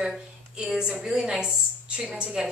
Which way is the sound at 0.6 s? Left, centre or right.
Centre.